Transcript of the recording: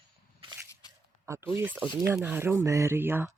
A tu jest odmiana Romeria.